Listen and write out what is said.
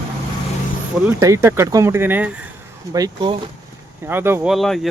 Full ಟೈಟಾಗಿ ಕಟ್ಕೊಂಬಿಟ್ಟಿದ್ದೀನಿ bike. ಯಾವುದೋ ಓಲಾ.